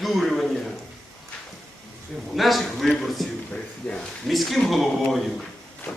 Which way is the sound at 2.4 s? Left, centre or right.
Centre.